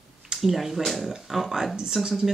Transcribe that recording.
Il arrive, ouais, à 5 cm.